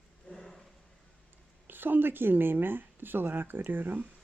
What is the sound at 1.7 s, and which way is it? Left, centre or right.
Speech, right.